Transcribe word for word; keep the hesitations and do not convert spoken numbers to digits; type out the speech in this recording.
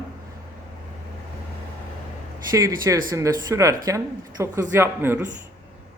Şehir içerisinde sürerken çok hız yapmıyoruz.